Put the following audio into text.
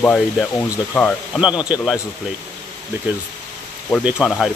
That owns the car. I'm not going to take the license plate because what are they trying to hide it?